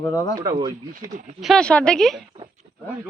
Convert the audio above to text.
শোনা সর দেখি।